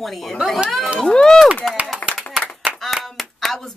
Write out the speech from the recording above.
20th. Woo! Yes. I was